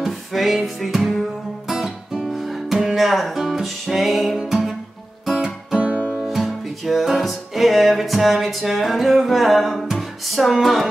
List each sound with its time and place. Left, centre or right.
0.0 s music: centre
5.8 s music: right
6.2 s music: centre